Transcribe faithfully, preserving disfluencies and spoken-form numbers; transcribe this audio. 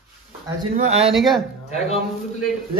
ऐसे में आया नहीं क्या? है काम तो लेट।